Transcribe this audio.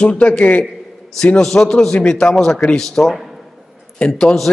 Resulta que si nosotros imitamos a Cristo, entonces